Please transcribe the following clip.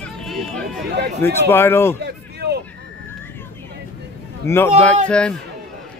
Nick Speidel. Not back 10.